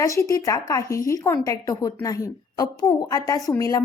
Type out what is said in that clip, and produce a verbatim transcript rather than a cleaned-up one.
तिचा काहीही कॉन्टॅक्ट होत नाही. अप्पू आता सुमीला.